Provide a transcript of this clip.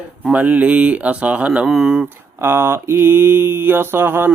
మళ్ళీ అసహనం. ఆ ఈ అసహనం.